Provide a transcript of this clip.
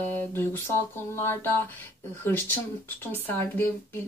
Duygusal konularda hırçın tutum sergileyebilme.